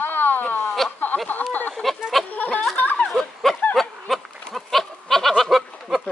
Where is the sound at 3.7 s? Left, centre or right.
Centre.